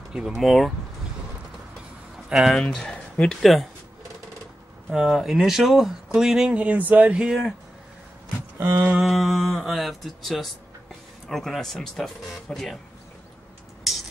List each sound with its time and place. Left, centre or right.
0.1 s speech: centre
2.2 s speech: centre
4.9 s speech: centre
6.5 s speech: centre
7.2 s speech: centre
8.5 s a sound: right
8.9 s speech: centre